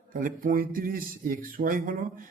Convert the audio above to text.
তাহলে 35 XY হলো।